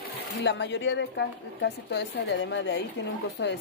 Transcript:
La mayoría de casi toda esa diadema de ahí tiene un costo de